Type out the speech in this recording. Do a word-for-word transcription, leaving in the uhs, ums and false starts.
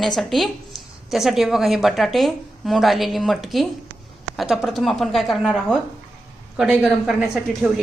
करण्यासाठी त्यासाठी बघा हे बटाटे, मोड आलेली मटकी. आता प्रथम आपण काय करणार आहोत, कढई गरम करण्यासाठी ठेवली.